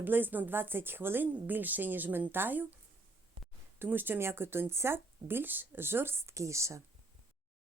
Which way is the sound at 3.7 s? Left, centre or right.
Right.